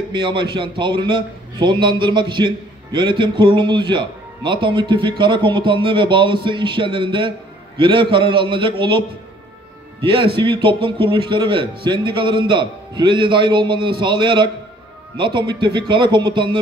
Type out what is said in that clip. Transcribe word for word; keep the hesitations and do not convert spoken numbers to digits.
Etmeyi amaçlayan tavrını sonlandırmak için yönetim kurulumuzca NATO Müttefik Kara Komutanlığı ve bağlısı işyerlerinde grev kararı alınacak olup diğer sivil toplum kuruluşları ve sendikalarında sürece dahil olmalarını sağlayarak NATO Müttefik Kara Komutanlığı.